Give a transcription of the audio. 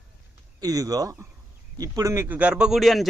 ఇదిగో ఇప్పుడు మీకు గర్భగుడి అని.